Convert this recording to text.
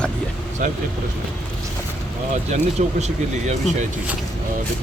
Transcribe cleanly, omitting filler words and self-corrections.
झाली आहे. साहेब, एक प्रश्न. ज्यांनी चौकशी केली या विषयाची.